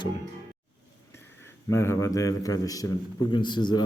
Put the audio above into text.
olun. Merhaba değerli kardeşlerim. Bugün size